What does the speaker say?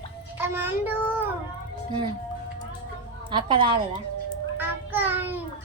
మందు. అక్క తాగదా? అక్క.